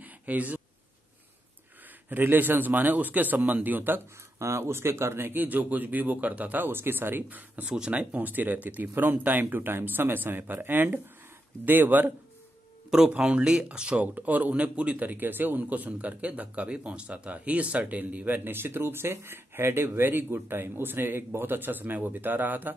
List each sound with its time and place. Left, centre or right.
0.0 s a sound: right
2.0 s speech: right
4.4 s speech: right
5.3 s speech: right
7.7 s speech: right
13.1 s speech: right